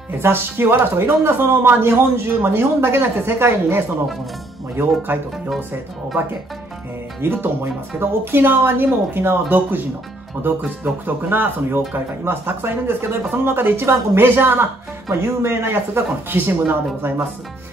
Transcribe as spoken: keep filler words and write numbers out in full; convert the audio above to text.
座敷わらしとかいろんなその、まあ日本中、まあ日本だけじゃなくて世界にね、その、この、まあ、妖怪とか妖精とかお化け、えー、いると思いますけど、沖縄にも沖縄独自の、独自、独特なその妖怪がいます。たくさんいるんですけど、やっぱその中で一番こうメジャーな、まあ、有名なやつがこのキジムナーでございます。